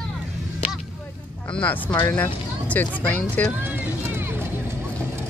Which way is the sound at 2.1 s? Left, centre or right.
Centre.